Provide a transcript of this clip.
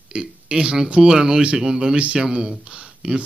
E ancora noi secondo me siamo in